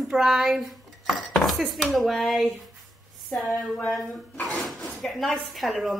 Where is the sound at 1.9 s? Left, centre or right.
Centre.